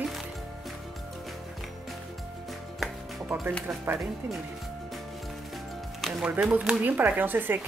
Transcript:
O papel transparente, miren. Envolvemos muy bien para que no se seque.